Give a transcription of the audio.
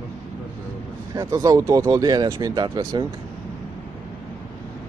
Hát az autótól DNS mintát veszünk.